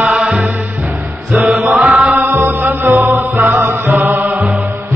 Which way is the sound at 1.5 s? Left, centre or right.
Centre.